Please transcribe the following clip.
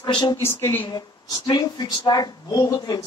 Expression किसके लिए है? String fixed at both ends.